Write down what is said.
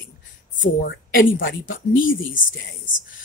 for anybody but me these days.